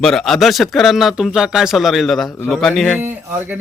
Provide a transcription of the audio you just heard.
बरं, अदर शेतकऱ्यांना तुमचा काय सल्ला राहील दादा? लोकांनी हे ऑर्गॅनिक.